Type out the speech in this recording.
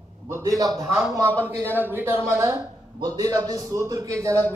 बुद्धि लब्धांक मापन के जनक भी टर्मन है, बुद्धि लब्धि सूत्र के जनक।